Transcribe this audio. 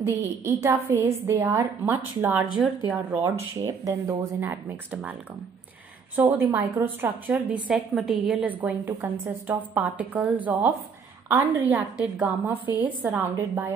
The eta phase, they are much larger, they are rod shaped than those in admixed amalgam. So the microstructure, the set material is going to consist of particles of unreacted gamma phase surrounded by